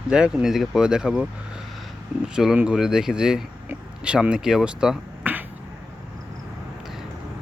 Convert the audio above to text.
যাই হোক, নিজেকে পরে দেখাবো। চলুন ঘুরে দেখি যে সামনে কী অবস্থা।